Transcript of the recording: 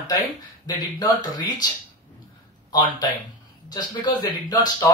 Time, they did not reach on time. Just because they did not start.